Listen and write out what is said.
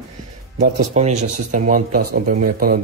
Warto wspomnieć, że system OnePlus obejmuje ponad